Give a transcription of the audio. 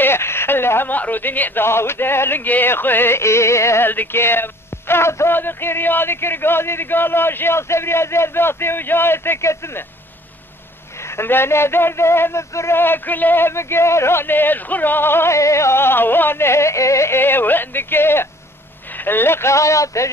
Li hema rûdinê Dawide lingê xwe êl dike. Sadiqî riya dikir gazî dika laşê ya Sebrî ez ê bextê û cayê te ketime. Dene derdê min pire kulê min geranê ji xwe ra wanê wendike. Li qaya te.